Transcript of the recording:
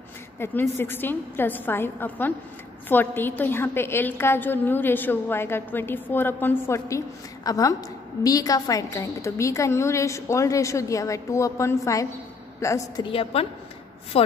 That means 16 plus 5 upon 40। तो यहाँ पे L का जो न्यू रेशियो वो आएगा 24 अपॉन 40। अब हम B का फाइंड करेंगे, तो B का new ratio old ratio दिया हुआ है 2 upon 5 plus 3 upon 40।